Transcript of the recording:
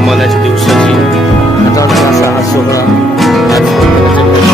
मनाच्या दिवसाची आता असा हा सोहळा आज.